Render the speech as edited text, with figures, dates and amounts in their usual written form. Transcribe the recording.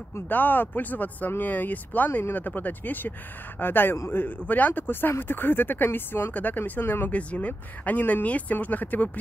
Да, пользоваться. У меня есть планы, мне надо продать вещи. Да, вариант такой самый такой, вот это комиссионка, да, комиссионные магазины. Они на месте, можно хотя бы.